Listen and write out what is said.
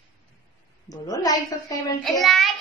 बोलो like, subscribe and share. Like.